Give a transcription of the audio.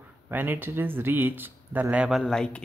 When it is reach the level like